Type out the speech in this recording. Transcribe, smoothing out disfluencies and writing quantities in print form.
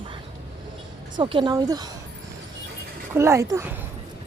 So okay, ನಾವು ಇದು ಖುಲ್ಲ ಆಯಿತು.